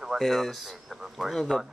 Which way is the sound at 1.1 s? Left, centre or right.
Centre.